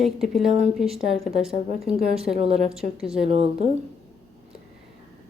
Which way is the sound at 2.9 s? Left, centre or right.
Centre.